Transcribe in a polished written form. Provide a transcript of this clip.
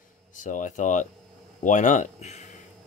So I thought, why not?